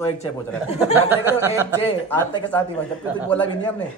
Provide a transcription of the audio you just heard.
1 6 पूछ रहा है। 1 6 आते के साथ ही भाई, जबकि कुछ बोला भी नहीं हमने।